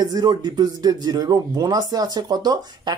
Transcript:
0, ডিপোজিটের 0 এবং বোনাসে আছে কত?